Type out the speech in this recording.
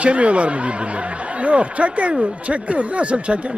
Çekemiyorlar mı birbirlerini? Yok, çekiyor, çekiyor. Nasıl çekemiyor?